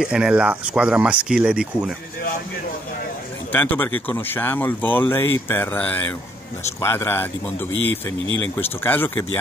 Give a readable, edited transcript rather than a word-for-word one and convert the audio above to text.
E nella squadra maschile di Cuneo? Intanto perché conosciamo il volley per la squadra di Mondovì femminile in questo caso, che